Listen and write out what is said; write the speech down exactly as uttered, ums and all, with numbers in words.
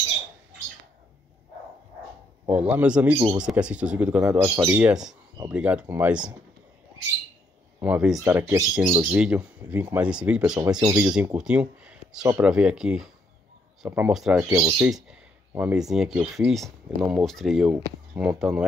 Olá, meus amigos, você que assiste os vídeos do canal Eduardo Farias, obrigado por mais uma vez estar aqui assistindo meus vídeos. Vim com mais esse vídeo, pessoal, vai ser um videozinho curtinho, só para ver aqui, só para mostrar aqui a vocês uma mesinha que eu fiz. Eu não mostrei eu montando.